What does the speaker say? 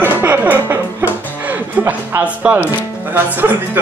Asfalt. Asfalt.